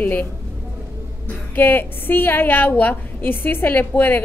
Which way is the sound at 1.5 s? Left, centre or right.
Left.